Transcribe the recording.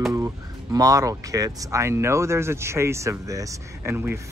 Model kits. I know there's a chase of this, and we